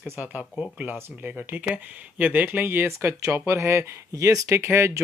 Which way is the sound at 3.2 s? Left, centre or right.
Right.